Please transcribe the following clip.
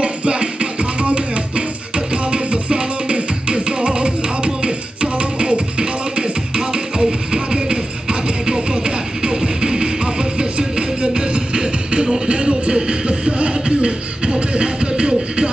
Back, my column thoughts, the columns of Solomon, dissolve, I put solemn oath, columnist, holland oath, I I can't go for that, no can be opposition, ammunition, get, you don't handle to the sad view, what they have to do.